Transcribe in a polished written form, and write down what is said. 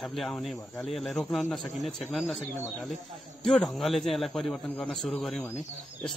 हिसाबले आउने भएकाले यसलाई रोक्न पनि नसकिने, छेक्न पनि नसकिने भएकाले त्यो ढङ्गले चाहिँ यसलाई परिवर्तन गर्न सुरु गर्यौँ भने।